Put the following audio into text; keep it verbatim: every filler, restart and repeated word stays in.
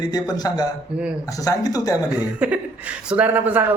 ते पण सांगा. हम्म. असं सांगितलं त्यामध्ये. सुधारणा पण सांगा.